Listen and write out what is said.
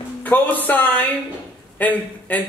Cosine and